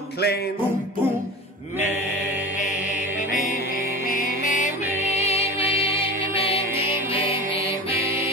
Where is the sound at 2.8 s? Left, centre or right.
Left.